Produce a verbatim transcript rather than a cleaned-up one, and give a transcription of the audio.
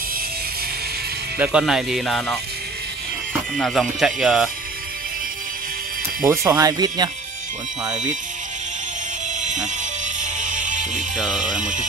Đây con này thì là nó là dòng chạy uh, bốn sáu hai vít nhá, bốn sáu hai vít. Này. Quý vị chờ một chút.